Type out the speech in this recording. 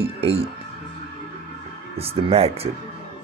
8. It's the Maxit.